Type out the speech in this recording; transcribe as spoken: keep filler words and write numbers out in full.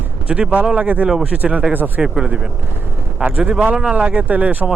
যদি ভালো লাগে তাহলে অবশ্যই চ্যানেলটাকে সাবস্ক্রাইব করে দিবেন, আর যদি ভালো না লাগে তাহলে সমস্যা।